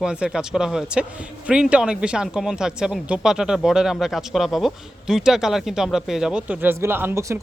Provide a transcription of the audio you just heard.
সিকোয়েন্সের কাজ করা হয়েছে। প্রিন্টটা অনেক বেশি আনকমন থাকছে এবং দোপাট্টাটার বর্ডারে আমরা কাজ করা পাবো। দুইটা কালার কিন্তু আমরা পেয়ে যাব। তো ড্রেসগুলো আনবক্সিং।